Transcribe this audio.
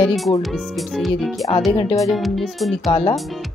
Marie Gold biscuit से। ये देखिए आधे घंटे बाद जब हमने इसको निकाला।